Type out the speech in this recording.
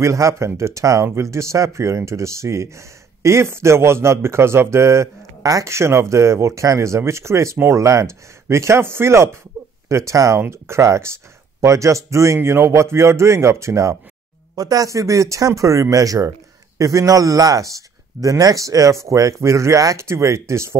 Will happen. The town will disappear into the sea if there was not because of the action of the volcanism, which creates more land. We can fill up the town cracks by just doing, you know, what we are doing up to now. But that will be a temporary measure. It will not last. The next earthquake will reactivate this.